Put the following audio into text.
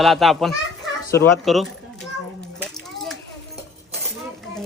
चला, आता आपण सुरुवात करू.